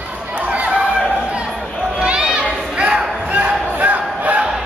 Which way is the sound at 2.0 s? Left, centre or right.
Right.